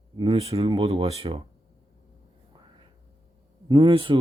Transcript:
눈의 수를 모두 구하시오. 눈의 수.